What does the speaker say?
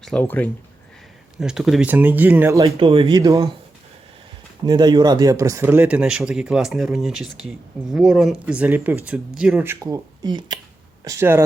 Слава Україні! Знаєш, таке, дивіться, недільне лайтове відео. Не даю ради я просверлити, знайшов такий класний рунічний ворон і заліпив цю дірочку і ще раз.